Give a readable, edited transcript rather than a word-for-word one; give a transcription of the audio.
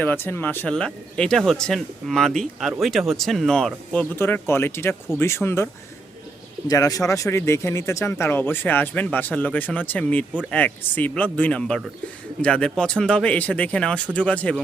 পাচ্ছেন মাশাল্লাহ, এটা হচ্ছেন মাদি আর ওইটা হচ্ছে নর। কবুতরের কোয়ালিটিটা খুবই সুন্দর। যারা সরাসরি দেখে নিতে চান তারা অবশ্যই আসবেন। বাসার লোকেশন হচ্ছে মিরপুর 1 সি ব্লক 2 নম্বর রোড। যাদের পছন্দ হবে এসে দেখে নেওয়ার সুযোগ আছে এবং।